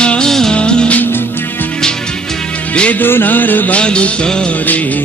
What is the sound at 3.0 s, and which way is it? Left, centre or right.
Music, left.